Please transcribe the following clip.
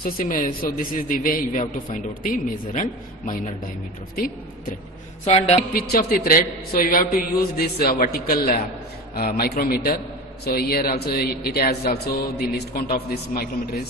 So this is the way you have to find out the major and minor diameter of the thread. So and pitch of the thread, so you have to use this vertical micrometer. So here also it has also the least count of this micrometer is